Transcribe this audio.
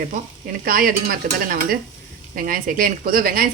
சேர்ப்போம். எனக்கு காய் அதிகமாக இருக்கிறதால நான் வந்து வெங்காயம் சேர்க்கல. எனக்கு பொதுவாக வெங்காயம்.